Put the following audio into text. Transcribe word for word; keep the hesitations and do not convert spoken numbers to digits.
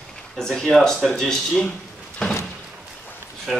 Ezechiela czterdzieści. Vers.